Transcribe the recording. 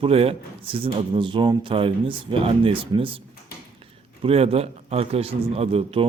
Buraya sizin adınız, doğum tarihiniz ve anne isminiz. Buraya da arkadaşınızın adı, doğum